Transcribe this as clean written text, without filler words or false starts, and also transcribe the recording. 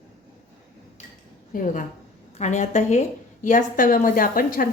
हे बघा, आणि आता हे याच तव्यामध्ये आपण छान.